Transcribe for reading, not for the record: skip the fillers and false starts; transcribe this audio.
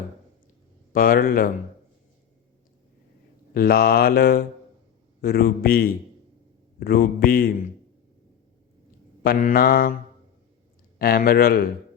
Pearl. Lal, ruby, ruby. Panna, emerald.